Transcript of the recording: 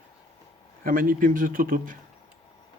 Hemen ipimizi tutup.